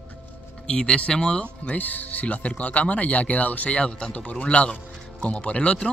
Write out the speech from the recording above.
Y de ese modo, ¿veis? Si lo acerco a cámara ya ha quedado sellado tanto por un lado como por el otro.